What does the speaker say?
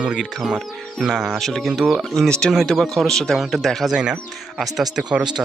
মুরগির খামার। না, আসলে কিন্তু ইনস্ট্যান্ট হয়তো বা খরচটা তেমন একটা দেখা যায় না, আস্তে আস্তে খরচটা।